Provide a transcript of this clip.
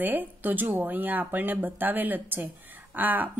તો જુઓ, અહીંયા આપણને બતાવેલ જ છે. આ.